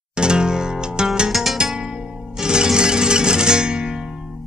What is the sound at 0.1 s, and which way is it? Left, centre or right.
Zither, right.